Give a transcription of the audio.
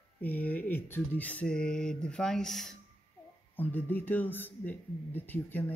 to this device on the details that you can.